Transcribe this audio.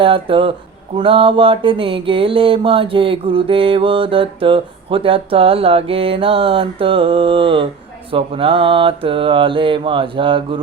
कुणा वाटेने गेले माझे गुरुदेव दत्त, हो त्याचा लागेना अंत. स्वप्नात आले माझ्या गुरु.